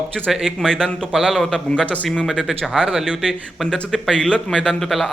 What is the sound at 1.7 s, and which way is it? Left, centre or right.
Speech, left.